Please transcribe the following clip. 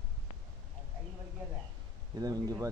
இதை இங்கே.